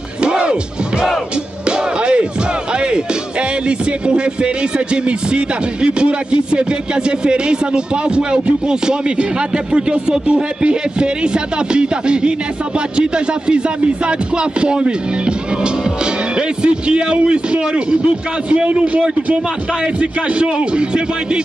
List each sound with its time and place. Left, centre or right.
0.2 s music: right
1.7 s music: right
2.8 s a man's voice: right